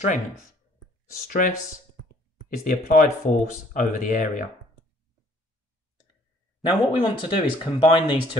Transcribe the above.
Strength. Stress is the applied force over the area. Now what we want to do is combine these two.